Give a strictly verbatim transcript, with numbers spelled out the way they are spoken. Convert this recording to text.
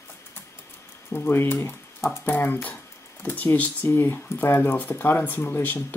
We append the T H D value of the current simulation to